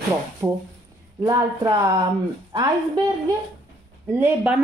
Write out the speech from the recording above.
Troppo. L'altra iceberg, le banane.